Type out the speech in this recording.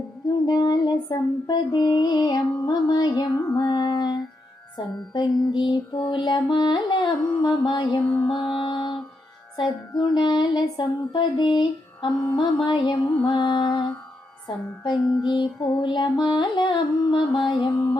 సద్గుణాల సంపదే అమ్మ మాయమ్మ, సంపంగి పూలమాల అమ్మ మాయమ్మ. సద్గుణాల సంపదే అమ్మ మాయమ్మ, సంపంగి పూలమాల అమ్మ మాయమ్మ.